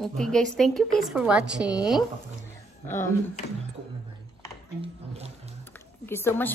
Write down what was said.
Okay guys, thank you guys for watching. Thank you so much.